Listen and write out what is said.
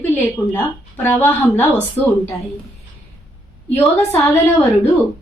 లేకుండా ప్రవాహంలా వస్తూ ఉంటాయి. యోగ సాధనవరుడు.